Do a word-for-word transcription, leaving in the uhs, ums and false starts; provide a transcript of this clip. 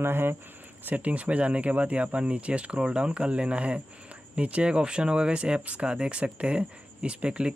है। सेटिंग्स में जाने के बाद यहाँ पर नीचे स्क्रॉल डाउन कर लेना है। नीचे एक ऑप्शन होगा गाइस ऐप्स का, देख सकते हैं, इस पर क्लिक।